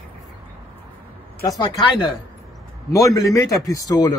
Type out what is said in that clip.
Das war keine 9mm Pistole.